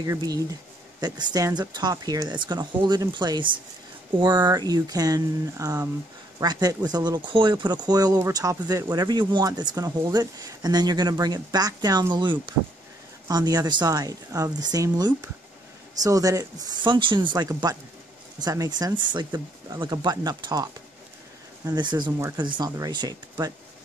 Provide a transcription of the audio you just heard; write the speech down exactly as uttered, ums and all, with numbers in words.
Bigger bead that stands up top here that's gonna hold it in place, or you can um, wrap it with a little coil, put a coil over top of it, whatever you want that's gonna hold it, and then you're gonna bring it back down the loop on the other side of the same loop so that it functions like a button. Does that make sense? Like the like a button up top. And this doesn't work 'cause it's not the right shape, but